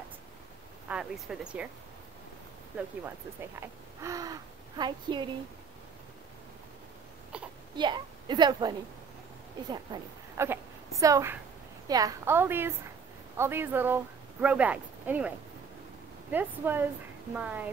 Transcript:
At least for this year. Loki wants to say hi. Hi, cutie. Yeah, is that funny? Is that funny? Okay, so yeah, all these little grow bags. Anyway, this was my